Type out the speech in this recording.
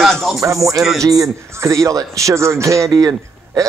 have more energy and because they eat all that sugar and candy and.